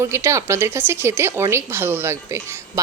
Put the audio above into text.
মুরগিটা আপনাদের কাছে খেতে অনেক ভালো লাগবে।